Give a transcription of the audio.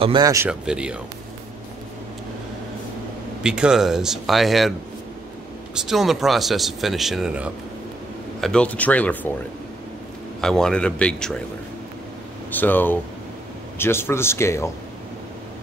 A mashup video because I had still in the process of finishing it up. I built a trailer for it. I wanted a big trailer. So just for the scale,